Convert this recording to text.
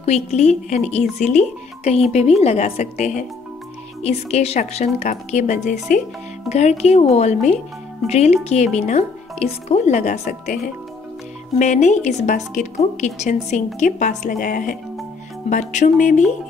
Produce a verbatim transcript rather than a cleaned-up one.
Quickly and easily कहीं पे भी लगा सकते हैं। इसके सक्शन कप के वजह से घर के वॉल में ड्रिल किए बिना इसको लगा सकते हैं। मैंने इस बास्केट को किचन सिंक के पास लगाया है। बाथरूम में भी।